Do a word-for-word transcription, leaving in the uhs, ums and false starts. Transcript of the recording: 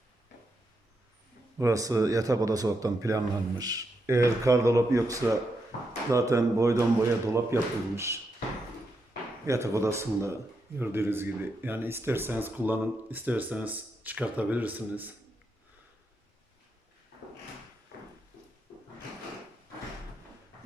Burası yatak odası olarak planlanmış. Eğer gardırop yoksa zaten boydan boya dolap yapılmış. Yatak odasında gördüğünüz gibi. Yani isterseniz kullanın, isterseniz çıkartabilirsiniz.